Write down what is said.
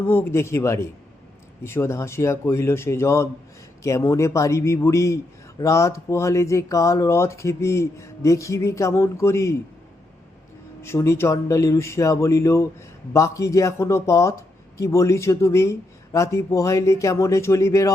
মুখ দেখিবারে। ঈষৎ হাসিয়া কহিল সেজন, কেমনে পারিবি বুড়ি? রাত পোহালে যে কাল রথ খেপি, দেখিবি কেমন করি? শুনি চণ্ডালী রুশিয়া বলিল, বাকি যে এখনো পথ, কি বলিছ তুমি? রাতি পোহাইলে কেমনে চলিবে?